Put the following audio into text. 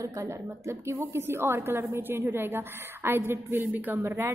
Colour, मतलब कि वो किसी और कलर में चेंज हो जाएगा। Either it will become red.